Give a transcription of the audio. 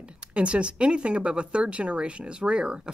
And since anything above a third generation is rare, a